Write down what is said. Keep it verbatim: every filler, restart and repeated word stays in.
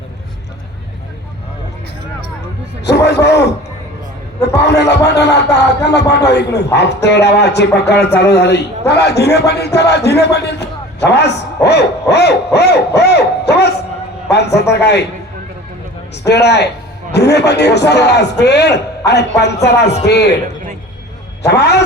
सुभाष भाऊ, ते पाहुण्याला पाठवा ना आता, त्यांना पाठवा इकडे. हप्ते डावाची पकड चालू झाली. चला झिने पाटील, चला झिने पाटील. शबास, हो हो हो हो, शबास. पाच सत्तर काय स्पीड आहे. झिने पाटील, चला. कुस्तीला स्पीड आणि पंचाला स्पीड. शबास.